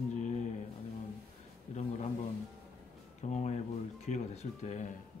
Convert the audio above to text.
아니면 이런 걸 한번 경험해 볼 기회가 됐을 때.